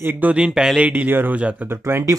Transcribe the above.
1-2 दिन पहले ही डिलीवर हो जाता है। तो 24